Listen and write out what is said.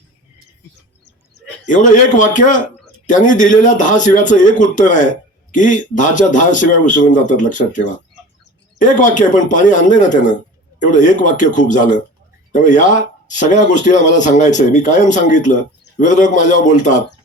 एवढं एक वाक्य, त्यांनी दिलेल्या 10 शिव्याचं एक उत्तर आहे की 10च्या 10 शिव्या उसळून जातात, लक्षात ठेवा. एक वाक्य आहे, पण पाणी आणलंय ना त्यानं, एवढं एक वाक्य खूप झालं. त्यामुळे या सगळ्या गोष्टीला मला सांगायचंय, मी कायम सांगितलं, विरोधक माझ्यावर बोलतात.